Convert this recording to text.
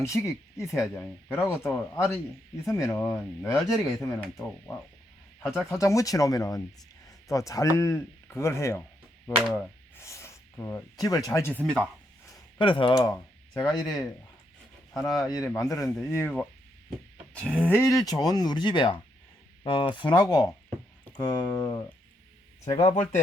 양식이 있어야죠. 그러고 또 알이 있으면은 노얄제리가 있으면은 또 살짝 살짝 묻혀 놓으면은 또 잘 그걸 해요. 집을 잘 짓습니다. 그래서 제가 이래 하나 이래 만들었는데 이 제일 좋은 우리 집이야. 순하고 제가 볼 때.